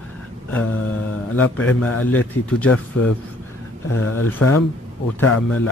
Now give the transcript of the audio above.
الأطعمة التي تجفف الفم وتعمل.